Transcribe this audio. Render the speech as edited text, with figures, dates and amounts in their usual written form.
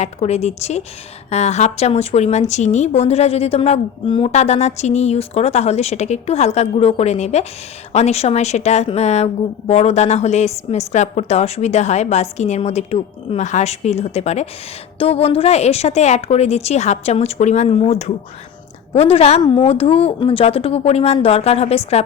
Add করে দিচ্ছি half চামচ পরিমাণ চিনি। বন্ধুরা, যদি তোমরা মোটা দানার চিনি ইউজ করো তাহলে সেটাকে একটু হালকা গুঁড়ো করে নেবে। অনেক সময় সেটা বড় দানা হলে স্ক্রাব করতে অসুবিধা হয় বা স্কিনের মধ্যে একটু হার্শ ফিল হতে পারে। তো বন্ধুরা, এর সাথে অ্যাড করে দিচ্ছি হাফ চামচ পরিমাণ মধু। বন্ধুরা, মধু যতটুকু পরিমাণ দরকার হবে স্ক্রাব।